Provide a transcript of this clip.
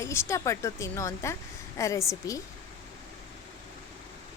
ಇಷ್ಟಪಟ್ಟು ತಿನ್ನೋವಂಥ ರೆಸಿಪಿ.